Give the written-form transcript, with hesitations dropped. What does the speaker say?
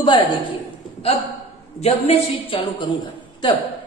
दोबारा देखिए, अब जब मैं स्विच चालू करूंगा तब।